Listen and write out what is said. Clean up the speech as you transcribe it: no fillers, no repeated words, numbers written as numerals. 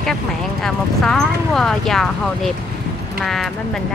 Các bạn một số giò hồ điệp mà bên mình.